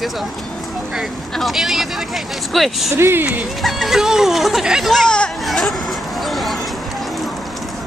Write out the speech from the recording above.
As well. Right. Oh. Ailey, you do the countdown. Squish. 3, 2, 1.